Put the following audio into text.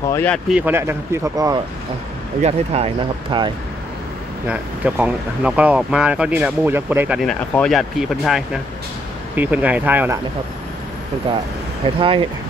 ขออนุญาตพี่เขาแล้วนะครับ พี่เขาก็อนุญาตให้ถ่ายนะครับถ่าย นะเจ้าของเราก็มาแล้วก็นี่แหละบูยักษ์ได้กันนี่แหละขออนุญาตพี่เพิ่นถ่ายนะ พี่เพิ่นก็ให้ถ่ายเอาละนะครับ เพิ่นก็ให้ถ่าย